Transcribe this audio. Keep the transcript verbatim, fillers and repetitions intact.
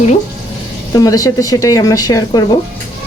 শুরু, তোমাদের সাথে সেটাই আমরা শেয়ার করব।